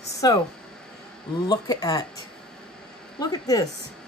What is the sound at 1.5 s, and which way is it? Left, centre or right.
A woman's voice, centre.